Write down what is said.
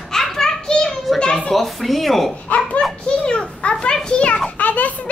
É porquinho. Isso aqui é um cofrinho. É porquinho. É porquinho. É desse.